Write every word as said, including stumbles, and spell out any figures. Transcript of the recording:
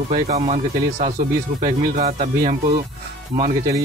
रुपये का मान के चलिए सात सौ बीस रुपये का मिल रहा है, तब भी हमको मान के चलिए।